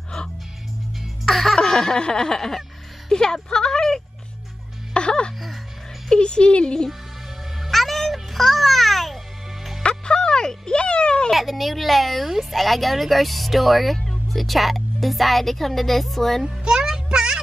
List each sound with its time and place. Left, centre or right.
1.2 s music: centre
1.6 s a sound: centre
3.1 s speech: centre
4.9 s music: left
6.0 s a sound: left
7.6 s music: centre
9.8 s music: left
11.3 s a woman's voice: centre
16.4 s a child's voice: centre